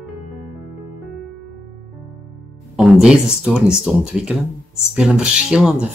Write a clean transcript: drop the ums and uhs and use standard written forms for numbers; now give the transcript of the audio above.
Om deze stoornis te ontwikkelen, spelen verschillende